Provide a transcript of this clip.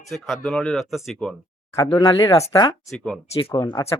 হচ্ছে খাদ্যনালীর রাস্তা চিকন। খাদ্যনালীর রাস্তা চিকন। চিকন। আচ্ছা।